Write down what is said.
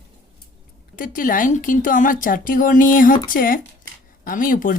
প্রত্যেকটি লাইন কিন্তু আমার চারটি ঘর নিয়ে হচ্ছে। আমি উপর।